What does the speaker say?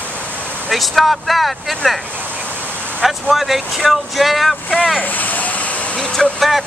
They stopped that, didn't they? That's why they killed JFK. He took back